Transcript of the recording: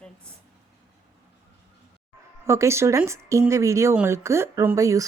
Okay students, இந்த video உங்களுக்கு ரொம்ப யூஸ்.